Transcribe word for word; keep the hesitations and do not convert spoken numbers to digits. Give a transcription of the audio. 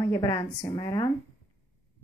Για brunch σήμερα.